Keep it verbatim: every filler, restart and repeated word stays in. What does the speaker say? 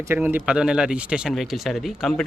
ఉంది. పదో నెల registration vehicle sir ఇది. కంప్లీట్.